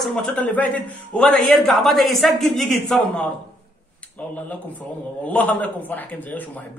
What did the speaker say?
الماتشات اللي فاتت وبدا يرجع، بدا يسجل، يجي يتصاب النهارده. لا والله الله يكون في عونه، والله الله يكون في عون حكيم زياش ومحبين.